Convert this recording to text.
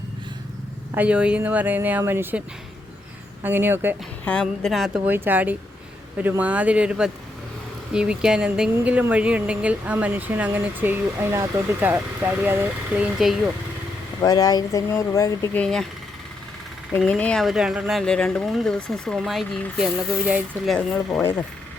ആ ജോയി എന്ന് പറയുന്ന ആ മനുഷ്യൻ അങ്ങനെയൊക്കെ ഇതിനകത്ത് പോയി ചാടി ഒരുമാതിരി ഒരു ജീവിക്കാൻ എന്തെങ്കിലും വഴിയുണ്ടെങ്കിൽ ആ മനുഷ്യൻ അങ്ങനെ ചെയ്യൂ. അതിനകത്തോട്ട് ചാടി അത് ക്ലീൻ ചെയ്യുമോ? അപ്പോൾ ഒരു 1500 രൂപ കിട്ടിക്കഴിഞ്ഞാൽ എങ്ങനെയാണ് അവർ രണ്ടെണ്ണമല്ലേ 2-3 ദിവസം സുഖമായി ജീവിക്കുക എന്നൊക്കെ വിചാരിച്ചല്ലേ നിങ്ങൾ പോയത്.